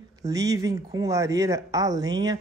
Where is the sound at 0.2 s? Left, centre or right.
Centre.